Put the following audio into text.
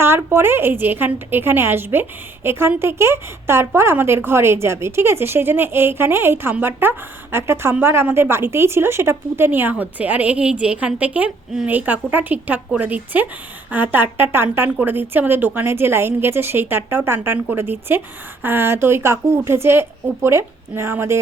তারপরে এই যে এখানে আসবে, এখান থেকে তারপর আমাদের ঘরে যাবে, ঠিক আছে। সেই জন্য এইখানে এই থাম্বারটা, একটা থাম্বার আমাদের বাড়িতেই ছিল, সেটা পুঁতে নেওয়া হচ্ছে। আর এই যে এখান থেকে এই কাকুটা ঠিকঠাক করে দিচ্ছে, তারটা টান টান করে দিচ্ছে। আমাদের দোকানে যে লাইন গেছে সেই তারটাও টান টান করে দিচ্ছে। তো ওই কাকু উঠেছে উপরে আমাদের।